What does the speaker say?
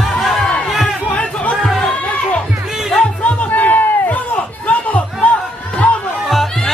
Framåt nu! Framåt! Framåt! Framåt!